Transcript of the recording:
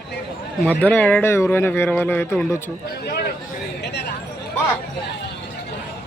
మధ్యన ఆడాడ ఎవరైనా వేరే వాళ్ళు అయితే ఉండొచ్చు.